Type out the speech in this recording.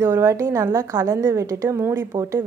இது ஒரு வாட்டி நல்லா கலந்து விட்டுட்டு மூடி போட்டு.